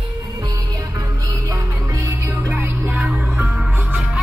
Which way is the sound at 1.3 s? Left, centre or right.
Right.